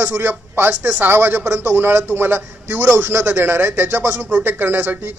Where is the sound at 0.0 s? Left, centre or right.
Right.